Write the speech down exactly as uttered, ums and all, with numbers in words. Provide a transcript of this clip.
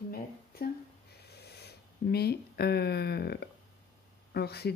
Mais euh, alors c'est